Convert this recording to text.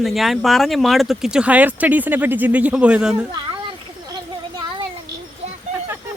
ഞാൻ പറഞ്ഞ് മാടുത്തു കിച്ചു ഹയർ സ്റ്റഡീസിനെ പറ്റി ചിന്തിക്കാൻ പോയതാണ്. ഞാൻ വെള്ളം കുടിക്കാം.